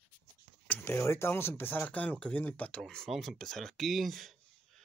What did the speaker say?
Pero ahorita vamos a empezar acá en lo que viene el patrón. Vamos a empezar aquí.